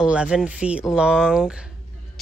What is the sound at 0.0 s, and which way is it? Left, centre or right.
Speech, centre.